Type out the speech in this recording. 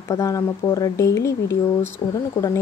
அப்போ தான் நம்ம போடுற டெய்லி வீடியோஸ் உடனுக்குடனே.